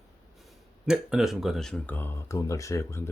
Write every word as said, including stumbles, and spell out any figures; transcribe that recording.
네, 안녕하십니까, 안녕하십니까. 더운 날씨에 고생들.